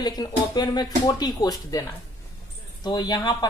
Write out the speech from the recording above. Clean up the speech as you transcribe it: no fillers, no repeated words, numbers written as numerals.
लेकिन ओपन में छोटी कोस्ट देना है। तो यहाँ पर।